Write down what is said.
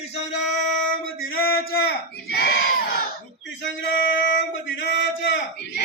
संग्राम दिनाचा, मुक्ती संग्राम दिनाचा.